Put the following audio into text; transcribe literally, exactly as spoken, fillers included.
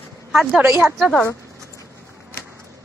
হাত ধরো, এই হাতটা ধরো।